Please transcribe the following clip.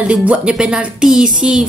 Dia buatnya penalti si.